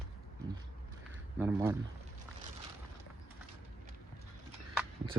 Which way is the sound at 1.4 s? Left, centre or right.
Centre.